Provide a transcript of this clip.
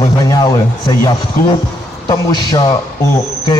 Виганяли цей яхт-клуб, тому що у